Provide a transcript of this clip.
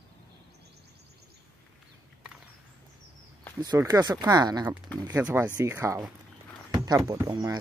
ส่วนเครื่องซักผ้านะครับเครื่องซักผ้าสีขาว ถ้าปลดลงมา